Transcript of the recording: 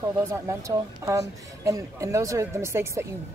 Those aren't mental. And those are the mistakes that you